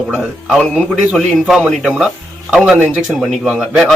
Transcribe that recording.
கூடாது. அவனுக்கு முன்கூட்டியே சொல்லி இன்ஃபார்ம் பண்ணிட்டோம்னா அவங்க அந்த இன்ஜெக்ஷன் பண்ணிக்குவாங்க.